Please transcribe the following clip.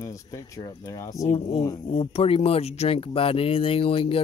This picture up there, I see one. We'll pretty much drink about anything we can get.